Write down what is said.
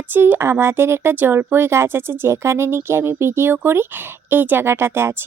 আমাদের একটা জলপই গাছ আছে, যেখানে নাকি আমি ভিডিও করি, এই জায়গাটাতে আছি।